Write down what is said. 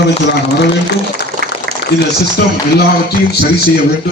முதலமைச்சராக வர வேண்டும். இந்த சிஸ்டம் எல்லாவற்றையும் சரி செய்ய வேண்டும்.